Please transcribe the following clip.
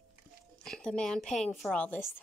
The man paying for all this.